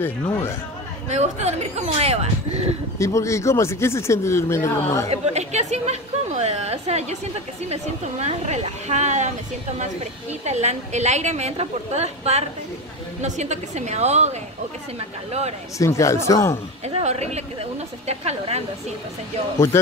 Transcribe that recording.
Desnuda. Me gusta dormir como Eva. ¿Y por qué? ¿Y cómo así? ¿Qué se siente durmiendo como Eva? Es que así es más cómoda. O sea, yo siento que sí me siento más relajada, me siento más fresquita, el aire me entra por todas partes. No siento que se me ahogue o que se me acalore. Sin calzón. Eso es horrible que uno se esté acalorando así, entonces yo... Usted